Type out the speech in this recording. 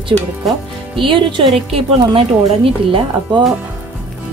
കൊടുക്കാം. ഈ ഒരു ചുരക്ക ഇപ്പോൾ നന്നായിട്ട് ഉടഞ്ഞിട്ടില്ല. അപ്പോൾ